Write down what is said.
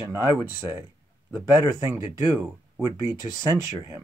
I would say the better thing to do would be to censure him.